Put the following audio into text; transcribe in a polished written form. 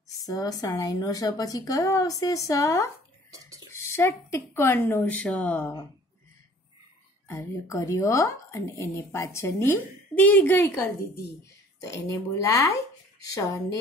સ શરણાઈનો સ પછી કયો આવશે? સ ષટકોણનો સ. અરે કર્યો અને એને પાછળની દીર્ઘઈ કરી દીધી, તો એને બોલાય શને.